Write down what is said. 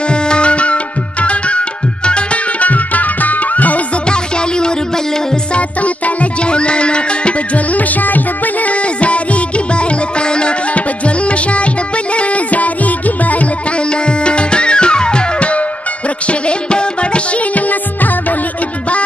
او زه دا خیالي وربل ساتم تاله جانانه، په ژوند مشاد بل زاریږي بالتانه، په ژوند مشاد بل زاریږي بالتانه. ورک شوی په وړه شي نه ستا ولې.